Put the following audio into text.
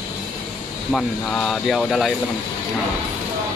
Teman, dia udah lahir teman. Nah.